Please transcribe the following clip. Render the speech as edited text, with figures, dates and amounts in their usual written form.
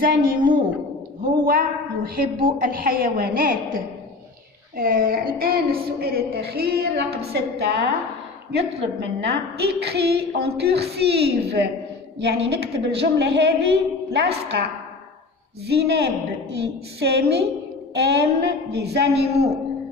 Animaux، هو يحب الحيوانات. الآن السؤال الأخير رقم 6 يطلب منا écris en cursive، يعني نكتب الجملة هذه لاصقة. زينب et سامي aiment les animaux.